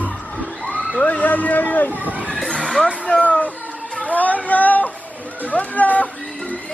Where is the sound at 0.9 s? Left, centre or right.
Left.